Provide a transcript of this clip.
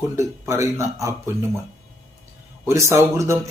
കൊണ്ട് പറയുന്ന ആ പൊന്നുമോൻ. ഒരു സൗഹൃദം.